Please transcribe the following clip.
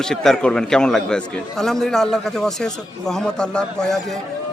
ইফতার করবেন, কেমন লাগবে আজকে? আলহামদুলিল্লাহ, আল্লাহর কাছে অশেষ রহমত, আল্লাহর দয়া যে।